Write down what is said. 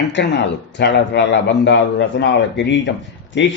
కంకణాలు, తళతళ బంగారు రతనాల కిరీటం.